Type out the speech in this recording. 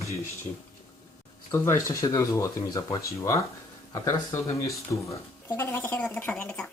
30. 127 zł mi zapłaciła, a teraz chce ode mnie stówę. Czyli będę 27 zł do przodu, jakby co.